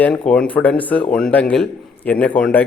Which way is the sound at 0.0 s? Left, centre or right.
Centre.